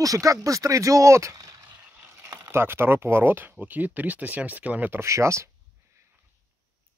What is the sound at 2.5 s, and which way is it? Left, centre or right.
Speech, right.